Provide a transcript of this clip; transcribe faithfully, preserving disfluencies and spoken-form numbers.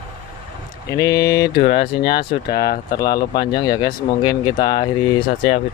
Ini durasinya sudah terlalu panjang ya guys, mungkin kita akhiri saja ya.